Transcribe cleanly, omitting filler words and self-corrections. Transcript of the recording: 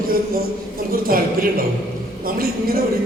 നമുക്കൊരു താല്പര്യം ഉണ്ടാവും. നമ്മളിങ്ങനെ ഒരു.